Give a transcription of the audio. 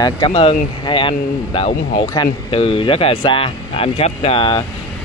Cảm ơn hai anh đã ủng hộ Khanh từ rất là xa. Anh khách.